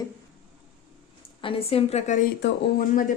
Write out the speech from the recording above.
आणि सेम प्रकारे इथं ओव्हनमध्ये.